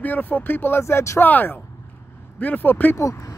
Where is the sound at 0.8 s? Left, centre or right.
Left.